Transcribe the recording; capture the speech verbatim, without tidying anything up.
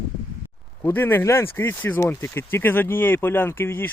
Куди не глянь, скрізь ці зонтики. Тільки з однієї полянки відійшов.